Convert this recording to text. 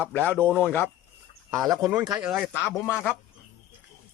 ครับแล้วโดโน่นครับ แล้วคนนู้นใครเอ่ยตามผมมาครับ